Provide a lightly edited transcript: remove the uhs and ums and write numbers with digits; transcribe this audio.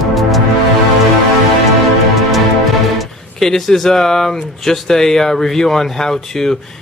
Okay, this is just a review on how to